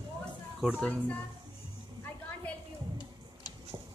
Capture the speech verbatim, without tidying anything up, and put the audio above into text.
కొడతాడు. I can't help you.